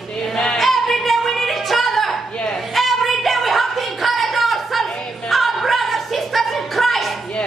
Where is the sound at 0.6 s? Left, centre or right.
Centre.